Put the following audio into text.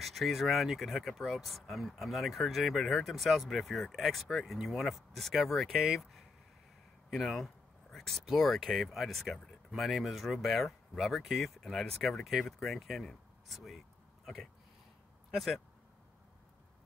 Trees around, you can hook up ropes. I'm not encouraging anybody to hurt themselves, but if you're an expert and you want to discover a cave, you know, or explore a cave, I discovered it. My name is Robert Keith, and I discovered a cave at the Grand Canyon. Sweet. Okay, that's it.